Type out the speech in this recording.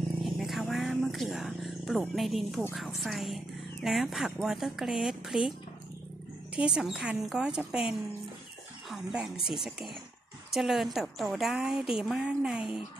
เห็นไหมคะว่ามะเขือปลูกในดินภูเขาไฟ และผักวอเตอร์เกรสพริก ที่สำคัญก็จะเป็น หอมแบ่งศรีสะเกษเจริญเติบโตได้ดีมากใน